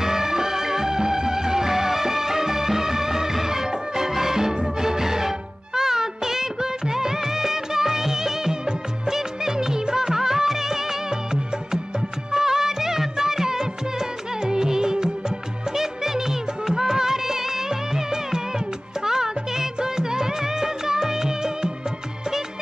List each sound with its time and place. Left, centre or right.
0.0 s music: centre
5.8 s music of bollywood: centre
12.3 s music of bollywood: centre
19.0 s music: centre